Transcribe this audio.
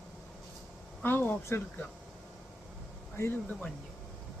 ആ ഓപ്ഷൻ എടുക്കുക. അതിലുണ്ട് മഞ്ഞ്.